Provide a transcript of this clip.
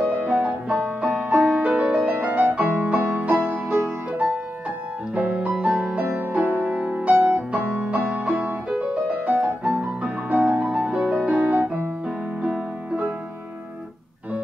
(no speech)